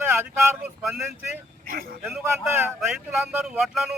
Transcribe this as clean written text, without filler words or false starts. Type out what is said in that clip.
అధికారులు స్పందించి, ఎందుకంటే రైతులందరూ వడ్లను